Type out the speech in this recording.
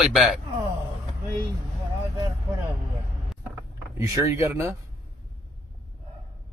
Back. Oh, me, what I gotta put up with. You sure you got enough?